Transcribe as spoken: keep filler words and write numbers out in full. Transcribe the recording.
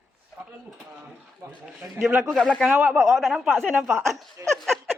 Dia berlaku kat belakang awak, Bob. Awak tak nampak, saya nampak.